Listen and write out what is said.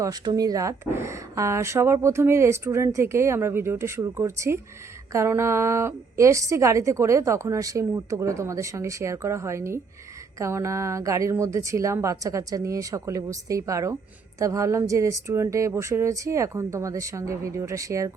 অষ্টমীর রাত। আর সবার প্রথমে রেস্টুরেন্ট থেকেই আমরা ভিডিওটা শুরু করছি, কারণ এসছি গাড়িতে করে, তখন আর সেই মুহূর্তগুলো তোমাদের সঙ্গে শেয়ার করা হয়নি, কেননা গাড়ির মধ্যে ছিলাম, বাচ্চা কাচ্চা নিয়ে, সকলে বুঝতেই পারো। তা ভাবলাম যে রেস্টুরেন্টে বসে রয়েছি, এখন তোমাদের সঙ্গে ভিডিওটা শেয়ার।